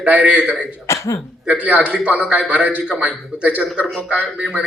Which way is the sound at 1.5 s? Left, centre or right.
Right.